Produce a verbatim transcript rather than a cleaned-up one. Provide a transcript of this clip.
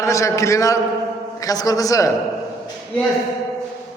Cleaner কাজ করতেছে। Yes.